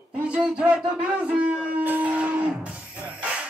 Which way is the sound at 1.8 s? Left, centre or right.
Right.